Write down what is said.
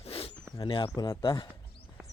आणि आपण आता.